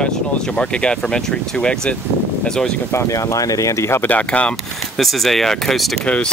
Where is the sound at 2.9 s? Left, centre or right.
Left.